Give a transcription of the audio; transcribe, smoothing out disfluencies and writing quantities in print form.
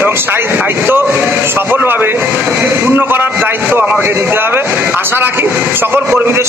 এবং সেই দায়িত্ব সফলভাবে পূর্ণ করার দায়িত্ব আমাকে নিতে হবে। আশা রাখি সকল কর্মীদের।